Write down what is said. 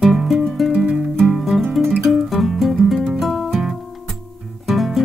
(no speech)